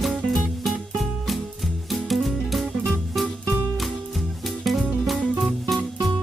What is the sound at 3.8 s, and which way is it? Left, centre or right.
Music, centre.